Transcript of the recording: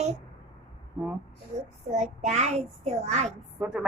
It looks like that is still ice. Put.